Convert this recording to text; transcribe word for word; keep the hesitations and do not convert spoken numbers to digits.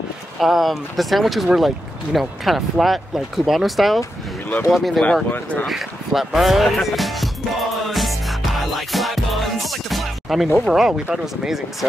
Um, the sandwiches were like, you know, kind of flat, like Cubano style. We love Well, I mean, they were buns, huh? Flat buns. Buns. I like flat buns. I like the flat. I mean, overall, we thought it was amazing. So.